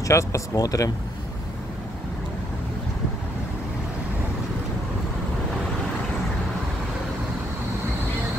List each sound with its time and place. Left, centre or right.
0.0 s speech: left